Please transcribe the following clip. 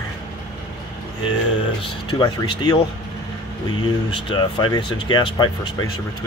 Is 2x3 steel. We used 5/8 inch gas pipe for spacer between.